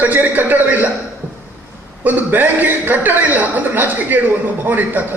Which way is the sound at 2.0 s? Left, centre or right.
Right.